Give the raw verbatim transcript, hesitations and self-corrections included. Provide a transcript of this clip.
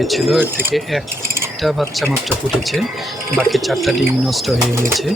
ছিল, এর থেকে একটা বাচ্চা মাত্র ফুটেছে, বাকি চারটা ডিমই নষ্ট হয়ে গিয়েছে।